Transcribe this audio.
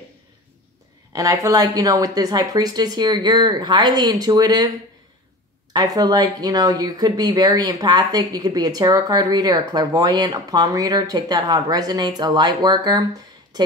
And I feel like, you know, with this High Priestess here, you're highly intuitive. I feel like, you know, you could be very empathic. You could be a tarot card reader, a clairvoyant, a palm reader. Take that how it resonates, a light worker.